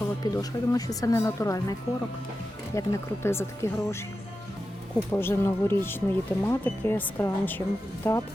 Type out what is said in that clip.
Підошва. Я думаю, що це не натуральний корок, як не крути за такі гроші. Купа вже новорічної тематики з кранчем. Тап.